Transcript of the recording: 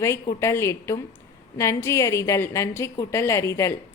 இவை கூட்டல் எட்டும். நன்றியறிதல் நன்றி கூட்டல் அறிதல்.